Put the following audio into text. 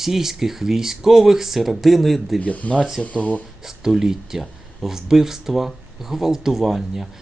Російських військових середини 19 століття: вбивства, гвалтування,